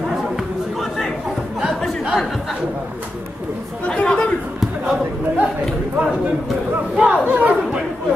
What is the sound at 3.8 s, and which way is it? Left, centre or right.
Chatter, centre.